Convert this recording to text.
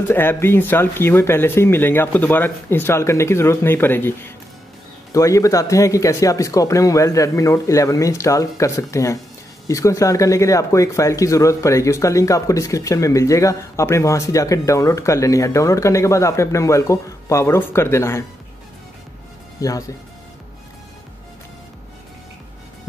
App भी install किए हुए पहले से ही मिलेंगे, आपको दोबारा इंस्टॉल करने की ज़रूरत नहीं पड़ेगी। तो आइए बताते हैं कि कैसे आप इसको अपने mobile Redmi Note 11 में इंस्टॉल कर सकते हैं। इसको इंस्टॉल करने के लिए आपको एक फ़ाइल की ज़रूरत पड़ेगी, उसका लिंक आपको डिस्क्रिप्शन में मिल जाएगा, आपने वहां से जाकर डाउनलोड कर लेनी है। डाउनलोड करने के बाद आपने अपने मोबाइल को पावर ऑफ कर देना है यहाँ से।